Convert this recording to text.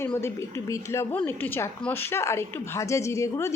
এর মধ্যে একটু বিট লবণ, একটু চাট মশলা আর একটু ভাজা জিরে গুঁড়ো।